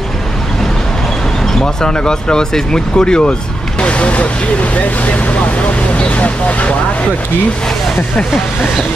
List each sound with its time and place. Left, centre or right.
1.6 s speech: centre; by 6.7 s left